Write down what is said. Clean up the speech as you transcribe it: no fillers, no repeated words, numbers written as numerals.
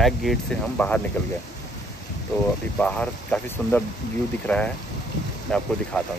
Back gate से हम बाहर निकल गए। तो अभी बाहर काफ़ी सुंदर व्यू दिख रहा है, मैं आपको दिखाता हूँ।